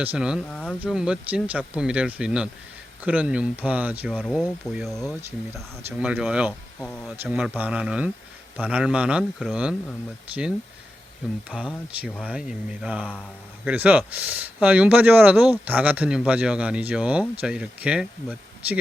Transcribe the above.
에서는 아주 멋진 작품이 될 수 있는 그런 윤파지화로 보여집니다. 정말 좋아요. 정말 반할 만한 그런 멋진 윤파지화입니다. 그래서 윤파지화라도 다 같은 윤파지화가 아니죠. 자, 이렇게 멋지게.